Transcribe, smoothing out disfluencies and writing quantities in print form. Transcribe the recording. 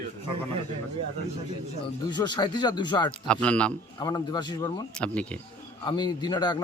237 আর 208। আপনার নাম? আমার নাম দেবাশিস বর্মন। আপনি কে? আমি দিনহাটা 1।